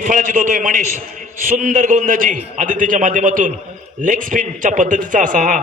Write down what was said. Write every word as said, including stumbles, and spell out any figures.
फळाचित होतोय मनीष. सुंदर गोलंदाजी आदित्यच्या माध्यमातून. लेग स्पिनच्या पद्धतीचा असा हा.